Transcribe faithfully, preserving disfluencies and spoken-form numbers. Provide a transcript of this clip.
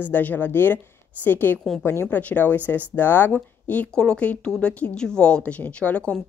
Da geladeira, sequei com um paninho para tirar o excesso da água e coloquei tudo aqui de volta, gente. Olha como